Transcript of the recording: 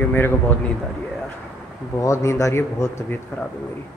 मेरे को बहुत नींद आ रही है यार, बहुत नींद आ रही है, बहुत तबीयत ख़राब है मेरी।